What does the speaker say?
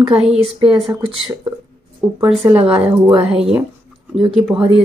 का ही इस पे ऐसा कुछ ऊपर से लगाया हुआ है ये, जो कि बहुत ही।